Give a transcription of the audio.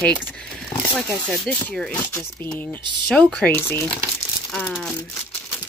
Cakes. Like I said, this year is just being so crazy.